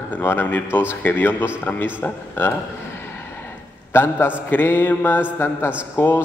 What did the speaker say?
No van a venir todos hediondos a misa, ¿verdad? Tantas cremas, tantas cosas.